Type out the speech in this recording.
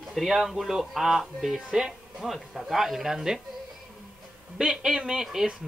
Triángulo ABC, ¿no? El que está acá, el grande. BM es